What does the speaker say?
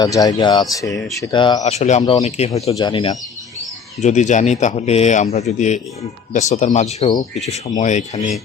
জায়গা আছে, সেটা আসলে আমরা অনেকেই হয়তো জানি না। যদি জানি তাহলে আমরা যদি ব্যস্ততার মাঝেও কিছু সময় এখানে।